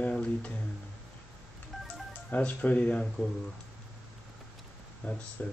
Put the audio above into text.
Skeleton. That's pretty damn cool. That's